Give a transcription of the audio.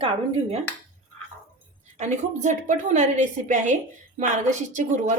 काढून घेऊया. आणि खूप झटपट होणारी रेसिपी आहे. मार्गशीर्षचे गुरुवार.